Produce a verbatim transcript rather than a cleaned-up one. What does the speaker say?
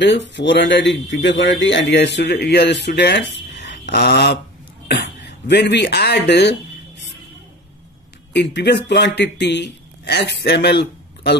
four hundred is previous quantity, and here, here students, uh, when we add in previous quantity X M L.